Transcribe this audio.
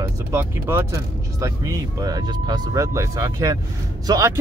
It's a Bucky button, just like me, but I just passed the red light, so I can't.